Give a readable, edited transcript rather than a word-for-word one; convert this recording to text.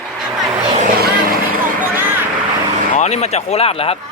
อ๋อ นี่มาจากโคราชเหรอครับ